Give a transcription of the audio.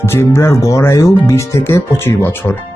জেব্রার গড় আয়ু 20 থেকে 25 বছর।